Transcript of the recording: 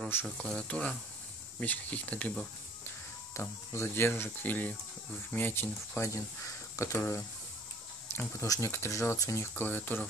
Хорошая клавиатура, без каких-то либо там задержек или вмятин, впадин, которые, ну, потому что некоторые жалуются, у них клавиатура.